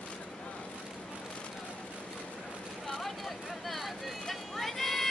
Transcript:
자, 화이팅! 하나, 둘, 셋, 화이팅!